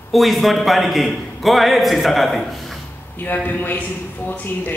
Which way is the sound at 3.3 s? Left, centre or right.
Left.